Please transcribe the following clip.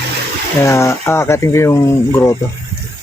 Kaya aakatin ko yung grotto.